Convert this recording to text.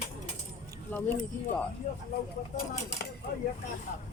เราไม่มีที่จอด